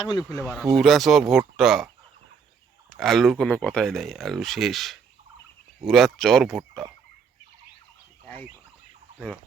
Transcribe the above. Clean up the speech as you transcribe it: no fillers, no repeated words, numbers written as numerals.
এখনই ফুলে বাড়া। পুরা চর ভুট্টা, আলুর কোনো কথাই নাই, আলু শেষ, পুরা চর ভুট্টা। তাই। ধরো।